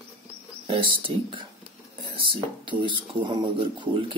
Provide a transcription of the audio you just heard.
Acetic acid. तो इसको हम अगर खोल के